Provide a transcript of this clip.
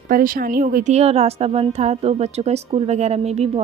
परेशानी हो गई थी और रास्ता बंद था, तो बच्चों का स्कूल वगैरह में भी बहुत।